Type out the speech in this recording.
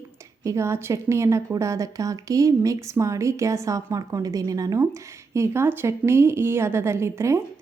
ಈಗ ಆ ಚಟ್ನಿಯನ್ನು ಕೂಡ ಅದಕ್ಕೆ ಹಾಕಿ ಮಿಕ್ಸ್ ಮಾಡಿ ಗ್ಯಾಸ್ ಆಫ್ ಮಾಡ್ಕೊಂಡಿದ್ದೀನಿ ನಾನು. ಈಗ ಚಟ್ನಿ ಈ ಹದದಲ್ಲಿದ್ದರೆ.